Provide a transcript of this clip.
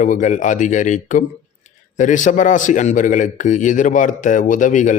அதிகரிக்கும். ரிஷபராசி அன்பர்களுக்கு எதிர்பார்த்த உதவிகள்.